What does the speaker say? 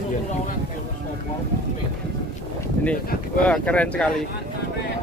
Ini wah keren sekali.